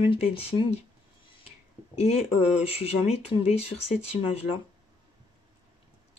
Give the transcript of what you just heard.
Painting. Et je suis jamais tombée sur cette image-là.